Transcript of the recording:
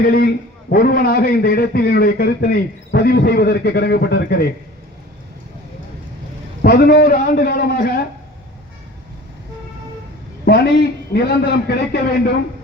ஒருவனாக இந்த இடத்தில் என்னுடைய கருத்தினை பதிவு செய்வதற்கு கடமைப்பட்டிருக்கிறேன். 11 ஆண்டு காலமாக பணி நிரந்தரம் கிடைக்க வேண்டும்.